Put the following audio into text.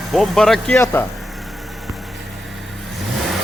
Бомба ракета!